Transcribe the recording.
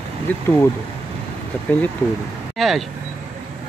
De tudo. Depende de tudo. Regi.